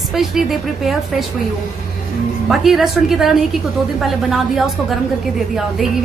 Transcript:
Specially they prepare fresh for you. बाकी restaurant की तरह नहीं कि 2 दिन पहले बना दिया, उसको गर्म करके दे दिया। They